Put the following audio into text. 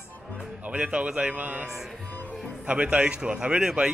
おめでとうございます。食べたい人は食べればいい。